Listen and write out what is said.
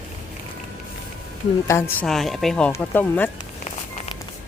น้ำตาลทรายเอาไปห่อข้าวต้มมัด